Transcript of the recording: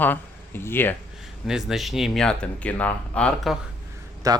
Є незначні м'ятинки на арках.